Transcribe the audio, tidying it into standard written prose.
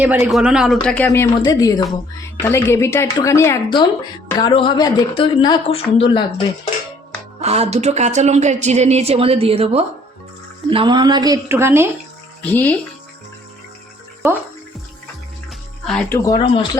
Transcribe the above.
এবার এই গলানো আলুটাকে আমি এর মধ্যে দিয়ে দেবো, তাহলে গ্রেভিটা একটুখানি একদম গাঢ় হবে আর দেখতেও না খুব সুন্দর লাগবে। আর দুটো কাঁচা লঙ্কা চিড়ে নিয়েছি, এর মধ্যে দিয়ে দেবো। নামানোর আগে একটুখানি ঘি আর একটু গরম মশলা।